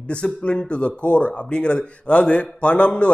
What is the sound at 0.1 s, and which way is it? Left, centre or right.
A man's voice, left.